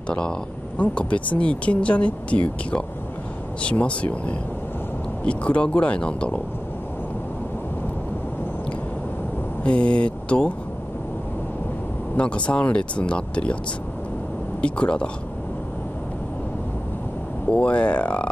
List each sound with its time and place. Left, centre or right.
0.1 s speech: centre
9.6 s speech: centre
12.2 s speech: centre
14.6 s speech: centre
17.5 s speech: left